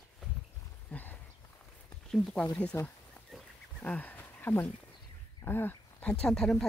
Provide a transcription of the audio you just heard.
김부각을 해서 하면 반찬 다른.